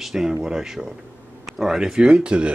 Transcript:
Understand what I showed. All right, if you're into